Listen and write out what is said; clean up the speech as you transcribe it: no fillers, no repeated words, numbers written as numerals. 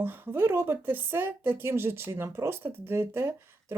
Ви робите все таким же чином, просто додаєте.